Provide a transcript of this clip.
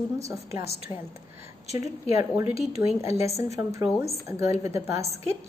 Students of class 12th. Children, we are already doing a lesson from prose, A Girl with a Basket.